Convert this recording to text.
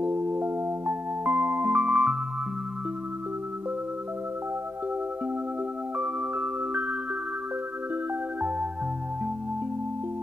(no speech)